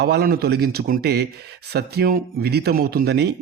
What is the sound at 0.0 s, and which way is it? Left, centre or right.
A man's voice, right.